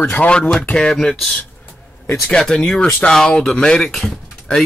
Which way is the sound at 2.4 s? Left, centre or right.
Centre.